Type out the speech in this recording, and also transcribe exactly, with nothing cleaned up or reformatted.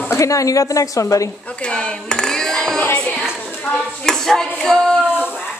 Okay, nine, you got the next one, buddy. Okay, we use recycle.